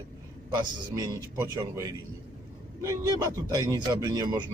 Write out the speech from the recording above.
pas zmienić po ciągłej linii. No i nie ma tutaj nic, aby nie można.